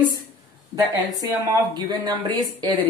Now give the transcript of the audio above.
The LCM of given number is either.